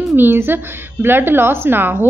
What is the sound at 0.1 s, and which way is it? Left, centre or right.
A woman's voice, right.